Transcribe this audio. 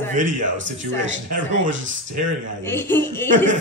Video situation. Sorry, Everyone was just staring at you.